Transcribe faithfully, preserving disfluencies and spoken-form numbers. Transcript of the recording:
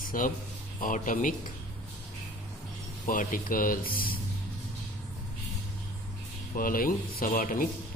Subatomic particles. Following subatomic.